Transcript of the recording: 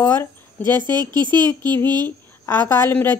और जैसे किसी की भी अकाल मृत्यु।